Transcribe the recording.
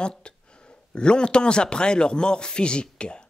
Longtemps après leur mort physique.